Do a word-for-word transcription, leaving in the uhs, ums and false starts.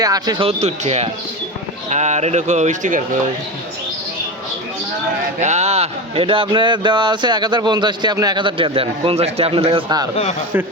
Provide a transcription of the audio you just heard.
আটশো সত্তর টাকা। আর এটা কো স্টিকার কই? আহ, এটা আপনার দেওয়া আছে এক হাজার পঞ্চাশ টাকা, আপনি এক হাজার টাকা দেন, পঞ্চাশ টাকা আপনার লেগে ছাড়।